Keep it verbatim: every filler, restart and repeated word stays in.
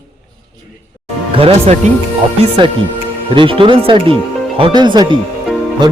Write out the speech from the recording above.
घरासाठी, ऑफिससाठी, रेस्टॉरंटसाठी, हॉटेलसाठी.